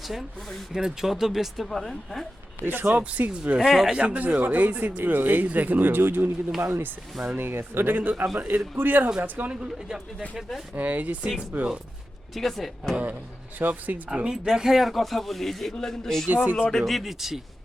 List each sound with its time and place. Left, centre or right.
0.1 s a man's voice: centre
0.7 s a man's voice: centre
2.6 s speech: right
3.0 s speech: right
3.6 s a man's voice: centre
3.9 s speech: right
9.5 s speech: centre
10.8 s speech: right
12.3 s a man's voice: centre
13.6 s speech: right
14.3 s a man's voice: centre
16.3 s speech: right
16.6 s a man's voice: centre